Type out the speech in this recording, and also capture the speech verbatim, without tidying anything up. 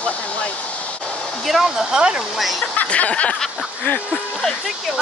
What and wait? Get on the H U D or wait.